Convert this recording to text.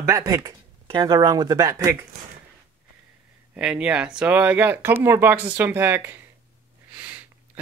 Batpig. Can't go wrong with the Batpig. And yeah, so I got a couple more boxes to unpack.